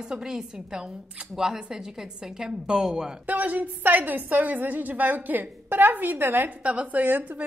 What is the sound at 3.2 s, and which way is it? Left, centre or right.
A woman's voice, right.